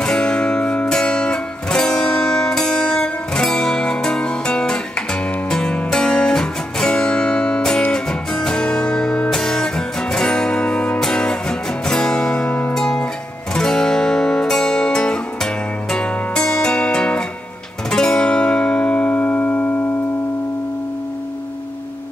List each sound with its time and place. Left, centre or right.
0.0 s music: centre
12.7 s music: centre; by 19.7 s left